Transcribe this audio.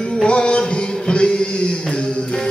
What he pleased.